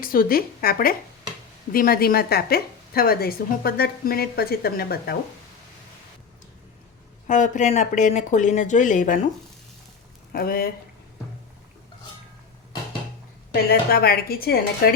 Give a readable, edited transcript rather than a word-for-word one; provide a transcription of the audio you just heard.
સુધી આપણે ધીમા ધીમા તાપે થવા દઈશું. હું 15 મિનિટ પછી તમને બતાવું. હવે ફ્રેન્ડ, આપણે એને ખોલીને જોઈ લેવાનું. હવે પહેલાં તો આ વાડકી છે એને કાઢી.